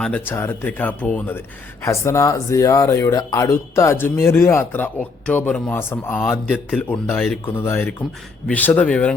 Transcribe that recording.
ചാരത്തേക്കാണ് പോകുന്നത്. ഹസന സിയാറയുടെ അടുത്ത അജ്മീർ യാത്ര ഒക്ടോബർ മാസം ആദ്യത്തിൽ ഉണ്ടായിരിക്കുന്നതായിരിക്കും. വിശദ വിവരങ്ങൾ.